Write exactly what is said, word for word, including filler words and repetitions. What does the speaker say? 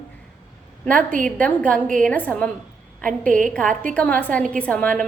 నా తీర్థం గంగేన సమం. అంటే కార్తీక మాసానికి సమానం.